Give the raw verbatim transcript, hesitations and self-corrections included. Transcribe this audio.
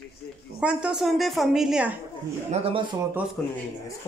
¿Cuántos son de familia? Nada más somos dos con mi esposa.